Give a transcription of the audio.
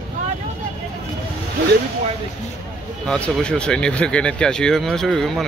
ہاتھ صٲب وٕچھِو سا نیٚبرٕ کَنٮ۪تھ کیٛاہ چھُ۔ یِم ہسا یِمن۔